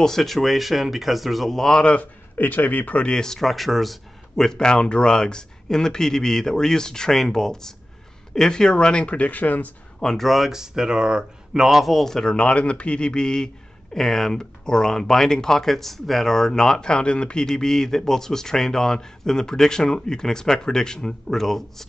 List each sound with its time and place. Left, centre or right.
0.0 s speech: centre
2.0 s a man's voice: left
3.1 s a man's voice: centre
4.5 s speech: centre; by 9.7 s left
9.9 s speech: centre